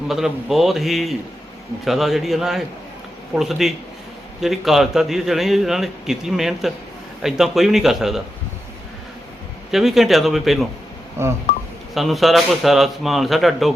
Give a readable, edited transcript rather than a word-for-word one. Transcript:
مطلب بہت ہی زیادہ جیہڑی ہے نا ایہہ پولیس دی جیہڑی کارگزاری دی جیہڑی ایہناں نے کیتی محنت، ایداں کوئی وی نہیں کر سکدا۔ 24 گھنٹیاں توں وی پہلوں سانوں سارا کجھ، سارا سامان ساڈا۔